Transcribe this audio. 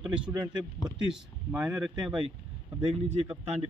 Total student थे 32, मायने रखते हैं भाई। अब देख लीजिए कप्तान।